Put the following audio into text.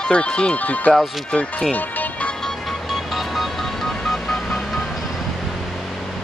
13, 2013.